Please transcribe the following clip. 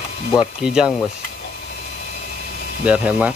Buat kijang bos, biar hemat.